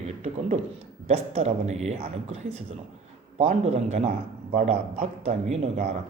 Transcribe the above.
ಇಟ್ಟುಕೊಂಡು ಬೆಸ್ತರವನಿಗೆ ಅನುಗ್ರಹಿಸಿದನು. ಪಾಂಡುರಂಗನ ಬಡ ಭಕ್ತ ಮೀನುಗಾರ.